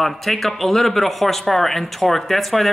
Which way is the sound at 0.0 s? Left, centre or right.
Centre.